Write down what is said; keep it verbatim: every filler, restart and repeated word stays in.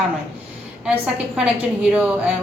নয়। শাকিব খান একজন হিরো।